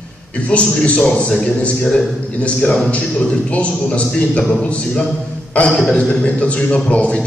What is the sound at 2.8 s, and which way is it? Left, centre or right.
A man's voice, left.